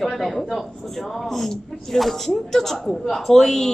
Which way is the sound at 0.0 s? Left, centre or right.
Centre.